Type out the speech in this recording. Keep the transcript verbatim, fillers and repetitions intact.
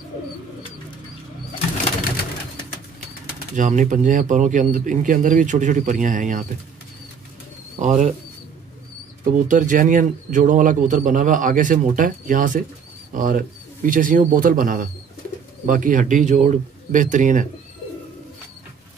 जामनी पंजे हैं परों के अंदर, इनके अंदर भी छोटी छोटी परियां हैं यहाँ पे। और कबूतर जैनियन जोड़ों वाला कबूतर बना हुआ, आगे से मोटा है यहाँ से और पीछे से यूँ बोतल बना हुआ, बाकी हड्डी जोड़ बेहतरीन है।